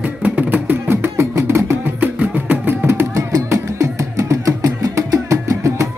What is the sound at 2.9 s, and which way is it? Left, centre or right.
Music, right.